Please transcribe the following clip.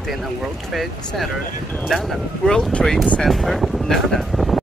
Ang World Trade Center, Nana. World Trade Center, Nana.